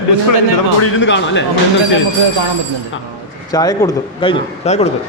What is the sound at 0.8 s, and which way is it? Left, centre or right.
Speech, left.